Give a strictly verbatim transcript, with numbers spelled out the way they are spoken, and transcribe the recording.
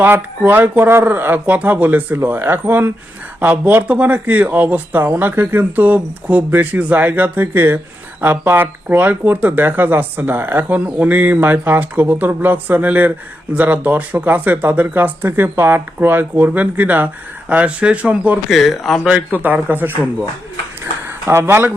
পাট ক্রয় করার আহ, কথা বলেছিল। এখন আহ, বর্তমানে কি অবস্থা? ওনাকে কিন্তু খুব বেশি জায়গা থেকে আহ, পাট ক্রয় করতে দেখা যাচ্ছে না। এখন উনি my first কবুতর ব্লগ চ্যানেলের যারা দর্শক আছে তাদের কাছ থেকে পাট ক্রয় করবেন কিনা আহ, সেই সম্পর্কে আমরা একটু তার কাছে শুনবো। আহ, মালিক।